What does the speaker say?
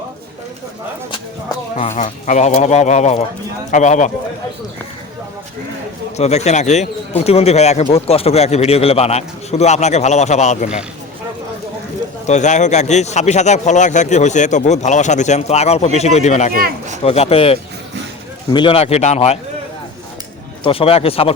হ্যাঁ হ্যাঁ, হবো হবো হবো হবো হবো হবো হবো হবো। তো দেখছেন আর কি প্রতিবন্ধী ভাই একে বহুত কষ্ট করে আর কি ভিডিওগুলো বানায় শুধু আপনাকে ভালোবাসা পাওয়ার জন্য। তো যাই হোক আর কি 26,000 ফলোয়ার আর কি হয়েছে, তো বহুত ভালোবাসা দিচ্ছেন, তো আগে অল্প বেশি করে দিবেন আর কি, তো যাতে মিলিয়ন আর কি ডান হয়। তো সবাই আর কি সাপোর্ট।